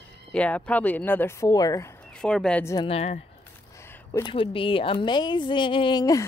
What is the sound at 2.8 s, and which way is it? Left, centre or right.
Speech, left.